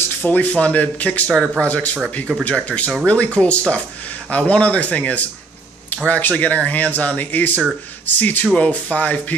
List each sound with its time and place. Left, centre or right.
0.2 s speech: left